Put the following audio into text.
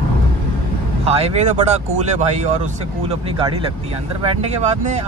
Highway तो बड़ा cool है भाई, और उससे कूल अपनी गाड़ी लगती है। अंदर बैठने के बाद में।